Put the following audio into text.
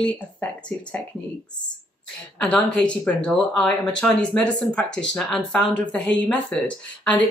Effective techniques. And I'm Katie Brindle. I am a Chinese medicine practitioner and founder of the Haeyu Method. And it